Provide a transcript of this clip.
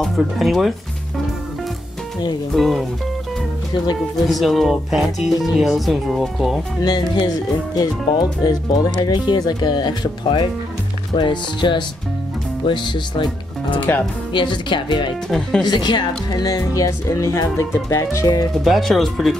Alfred Pennyworth. There you go. Boom. He's got like He's got little panties. Yeah, those things were real cool. And then his bald head right here is like an extra part where it's just like it's a cap. Yeah, it's just a cap. You're right. Just a cap. And then they have like the bat chair. The bat chair was pretty